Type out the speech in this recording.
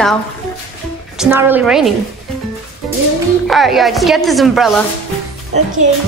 Now, it's not really raining. Really? All right, yeah, just get this umbrella. Okay.